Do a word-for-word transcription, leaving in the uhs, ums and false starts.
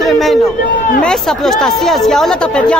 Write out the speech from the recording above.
Μέσα προστασίας για όλα τα παιδιά.